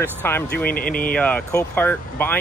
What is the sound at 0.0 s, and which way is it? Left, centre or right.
Speech, centre.